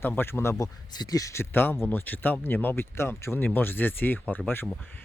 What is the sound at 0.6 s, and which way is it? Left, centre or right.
Speech, left.